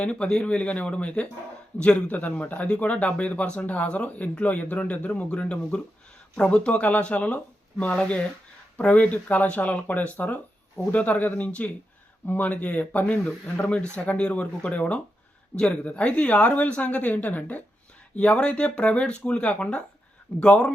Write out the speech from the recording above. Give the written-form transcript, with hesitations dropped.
కానీ 15,000 కానీ ఇవ్వడం అయితే జరుగుతుంది అనమాట. అది కూడా 75% హాజరు, ఇంట్లో ఇద్దరుంటే ఇద్దరు, ముగ్గురుంటే ముగ్గురు. ప్రభుత్వ కళాశాలలో అలాగే ప్రైవేటు కళాశాలలు కూడా ఇస్తారు. 1వ తరగతి నుంచి మనకి 12 intermediate second year వరకు కూడా ఇవ్వడం జరుగుతుంది. అయితే ఈ 6,000 సంగతి ఏంటనంటే, ఎవరైతే ప్రైవేట్ స్కూల్ కాకుండా గవర్నమెంట్